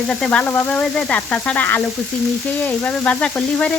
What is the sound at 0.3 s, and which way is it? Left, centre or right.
Speech, left.